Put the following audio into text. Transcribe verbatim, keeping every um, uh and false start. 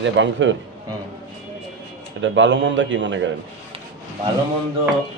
যে ভাঙচুর, এটা ভালো মন্দ কি মনে করেন? ভালো মন্দ।